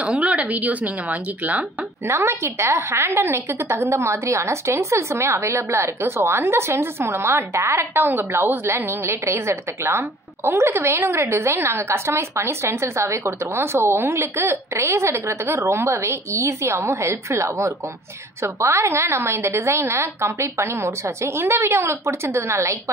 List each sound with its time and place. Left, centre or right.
0.2 s speech: right
2.0 s a woman's voice: right
3.9 s a woman's voice: right